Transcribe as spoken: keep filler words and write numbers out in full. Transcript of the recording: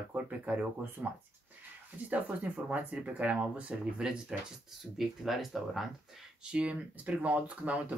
Alcool pe care o consumați. Acestea au fost informațiile pe care am avut să le livrez despre acest subiect la restaurant și sper că v-am adus cât mai multă.